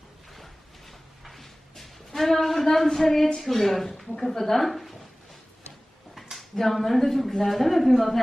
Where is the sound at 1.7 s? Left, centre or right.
Centre.